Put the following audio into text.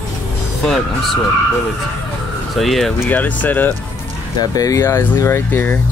Fuck, I'm sweating bullets. So yeah, we got it set up. Got baby Isley right there.